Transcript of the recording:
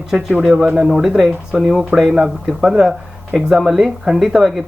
ಹೆಚ್ಚು ಹೆಚ್ಚು ವಿಡಿಯೋಗಳನ್ನು ನೋಡಿದರೆ, ಸೊ ನೀವು ಕೂಡ ಏನಾಗುತ್ತೀರಪ್ಪ ಅಂದ್ರೆ ಎಕ್ಸಾಮಲ್ಲಿ ಖಂಡಿತವಾಗಿ.